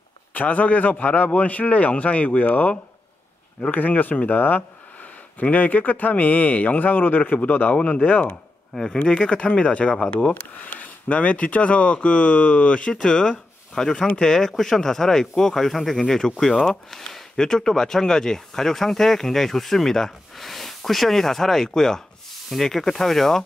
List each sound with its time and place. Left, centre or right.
0.3 s speech: left
8.0 s speech: left
8.9 s speech: left; by 23.4 s centre